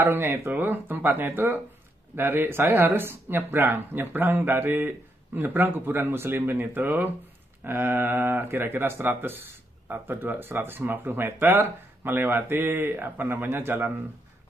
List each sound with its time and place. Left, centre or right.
0.0 s speech: right
0.5 s speech: right
2.6 s speech: right